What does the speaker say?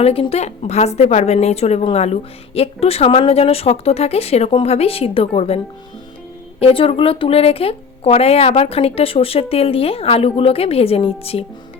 তাহলে কিন্তু ভাজতে পারবেন না এঁচোড় এবং আলু। একটু সামান্য যেন শক্ত থাকে সেরকমভাবেই সিদ্ধ করবেন। এঁচোড়গুলো তুলে রেখে কড়াইয়ে আবার খানিকটা সর্ষের তেল দিয়ে আলুগুলোকে ভেজে নিচ্ছি।